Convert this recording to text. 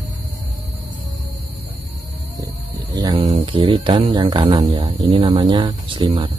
Yang kiri dan yang kanan ya. Ini namanya selimar.